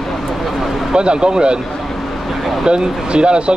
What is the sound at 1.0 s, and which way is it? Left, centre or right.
Speech, right.